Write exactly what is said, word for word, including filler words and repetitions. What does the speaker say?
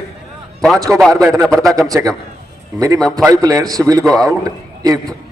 पांच को बाहर बैठना पड़ता कम से कम। Minimum five players will go out if.